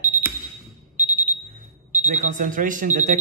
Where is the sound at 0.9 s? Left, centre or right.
Centre.